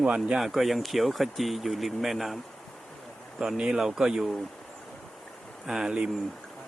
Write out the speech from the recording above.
วันหญ้าก็ยังเขียวขจีอยู่ริมแม่น้ำ ตอนนี้เราก็อยู่ ริม